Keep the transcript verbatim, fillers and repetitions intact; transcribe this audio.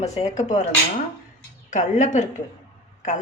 நம்ம சேர்க்க போகிறோன்னா கடலப்பருப்பு.